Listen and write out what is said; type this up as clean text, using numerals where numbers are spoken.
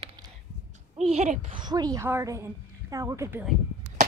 We hit it pretty hard, and now we're gonna be like.